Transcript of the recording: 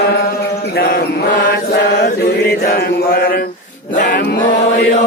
धम्मस्स द्विविधं वरं। धम्मो यो